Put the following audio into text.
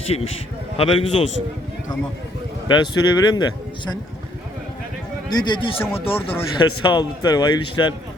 Çekmiş. Haberiniz olsun. Tamam. Ben söyleyivereyim de. Sen ne dediysen o doğrudur hocam. Sağ ol muhtarım. Hayırlı işler.